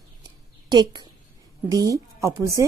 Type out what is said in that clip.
Take the opposite.